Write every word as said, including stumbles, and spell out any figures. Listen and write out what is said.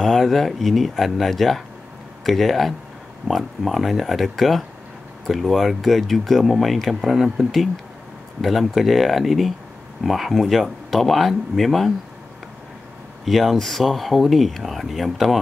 Hadza, ini, an-najah, kejayaan. Mak- maknanya adakah keluarga juga memainkan peranan penting dalam kejayaan ini? Mahmud jawab, tab'an, memang. Yansahuni. Ha, ni yang pertama.